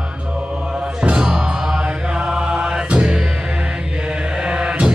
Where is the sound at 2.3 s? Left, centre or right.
Right.